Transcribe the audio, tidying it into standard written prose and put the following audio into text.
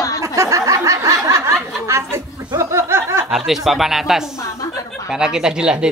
Artis papan atas. Karena kita di lantai.